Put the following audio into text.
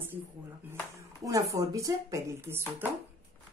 Sicuro. Una forbice per il tessuto.